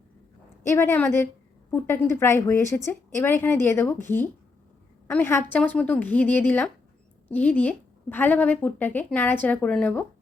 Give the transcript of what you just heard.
এবারে আমাদের পুরটা কিন্তু প্রায় হয়ে এসেছে। এবার এখানে দিয়ে দেবো ঘি। আমি হাফ চামচ মতো ঘি দিয়ে দিলাম। ঘি দিয়ে ভালোভাবে পুরটাকে নাড়াচাড়া করে নেব।